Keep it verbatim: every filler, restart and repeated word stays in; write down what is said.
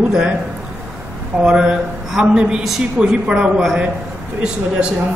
है और हमने भी इसी को ही पढ़ा हुआ है, तो इस वजह से हम।